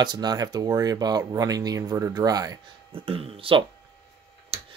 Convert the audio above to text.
And not have to worry about running the inverter dry. So,